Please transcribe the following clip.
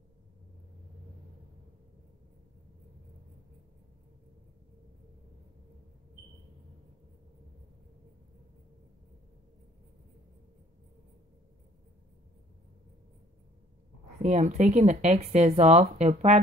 See, I'm taking the excess off. It'll probably